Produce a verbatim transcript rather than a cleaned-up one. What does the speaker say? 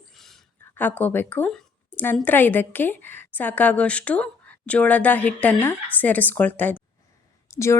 ಹಾಕೋಬೇಕು. ನಂತರ ಇದಕ್ಕೆ ಸಾಕಾಗುವಷ್ಟು ಜೋಳದ ಹಿಟ್ಟನ್ನು ಸೇರಿಸ್ಕೊಳ್ತಾ ಇದ್ದೀನಿ. ಜೋಳ.